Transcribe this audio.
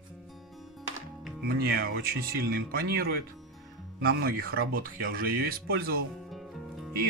Мне очень сильно импонирует. На многих работах я уже ее использовал. И